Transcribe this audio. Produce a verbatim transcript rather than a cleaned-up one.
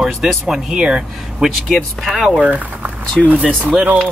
This one here, which gives power to this little